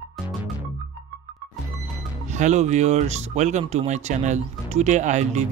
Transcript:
Hello viewers, welcome to my channel. Today I will